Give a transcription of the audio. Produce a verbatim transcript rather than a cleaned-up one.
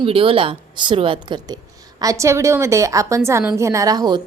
व्हिडिओला सुरुवात करते. आजच्या व्हिडिओमध्ये आपण जाणून घेणार आहोत.